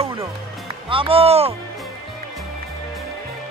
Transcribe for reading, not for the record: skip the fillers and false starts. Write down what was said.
1. ¡Vamos!